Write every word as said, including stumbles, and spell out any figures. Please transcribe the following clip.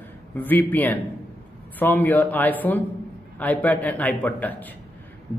V P N from your iPhone, iPad and iPod Touch.